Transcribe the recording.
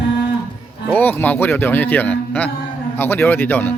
โอ้ เหมาคนเดียวเดี๋ยวให้เที่ยงอะฮะเอาคนเดียวเลยติเจ้านั่น